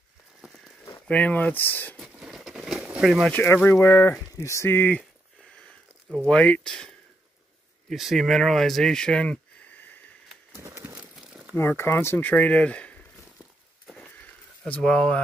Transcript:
Veinlets pretty much everywhere. You see the white, you see mineralization more concentrated, as well